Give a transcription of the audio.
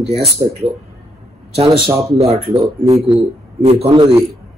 ఆస్పెక్ట్లో చాలా షాపుల్లో వాటిలో మీకు మీరు కొన్నది.